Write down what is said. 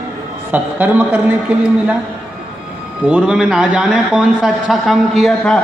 सत्कर्म करने के लिए मिला। पूर्व में ना जाने कौन सा अच्छा काम किया था।